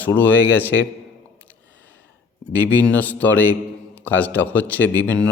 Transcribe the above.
শুরু হয়ে গেছে, বিভিন্ন স্তরে কাজটা হচ্ছে, বিভিন্ন।